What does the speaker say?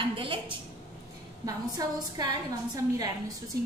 De leche. Vamos a buscar y vamos a mirar nuestros